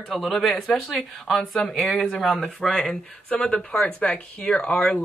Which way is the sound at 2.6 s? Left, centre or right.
Left.